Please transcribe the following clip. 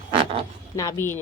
নাবিয়ে।